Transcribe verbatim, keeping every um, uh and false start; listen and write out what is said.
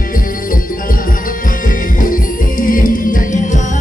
ส่งตาปากให้คนดีใจอา